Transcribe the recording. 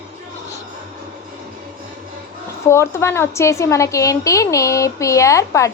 Fourth one వచ్చేసి మనకి ఏంటి? నేపియర్.